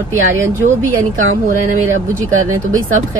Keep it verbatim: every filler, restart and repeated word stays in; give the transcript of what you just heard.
तैयारियां जो भी यानी काम हो रहा है ना, मेरे अब्बू जी कर रहे हैं, तो भाई सब।